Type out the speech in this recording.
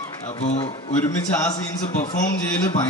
അപ്പോൾ ഒരുമിച്ച് ആ സീൻസ് പെർഫോം ചെയ്യൽ.